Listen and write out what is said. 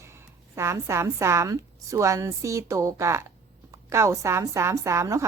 333 ส่วน4โตกะ 9333เนาะค่ะ